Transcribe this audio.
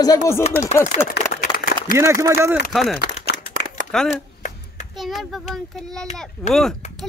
Bo'lsin. Yana kim aytadi? Qani? Qani? Temir bobom tillalar. Bu.